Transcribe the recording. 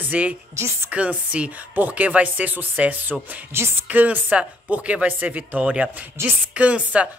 Dizer: descanse, porque vai ser sucesso. Descansa, porque vai ser vitória. Descansa,